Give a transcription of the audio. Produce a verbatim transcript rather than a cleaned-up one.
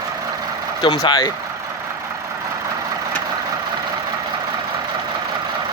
จมทราย